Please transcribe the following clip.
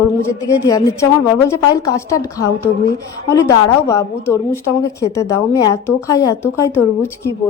তরমুজের দিকে ধ্যান দিচ্ছে। আমার বর বলছে, পায়েল কাস্টার্ড খাও তুমি। আমি বলি, দাঁড়াও বাবু, তরমুজটা আমাকে খেতে দাও। আমি এত খাই এত খাই তরমুজ, কি বল।